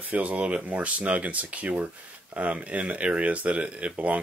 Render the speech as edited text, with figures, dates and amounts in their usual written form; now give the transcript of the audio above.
It feels a little bit more snug and secure in the areas that it belongs.